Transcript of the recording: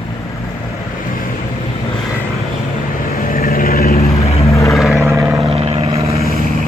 (no speech)